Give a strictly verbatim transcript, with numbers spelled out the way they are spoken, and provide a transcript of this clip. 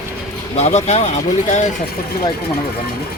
बाबा काय अबोली काय स्वस्तातली बायको म्हणत होता म्हणजे.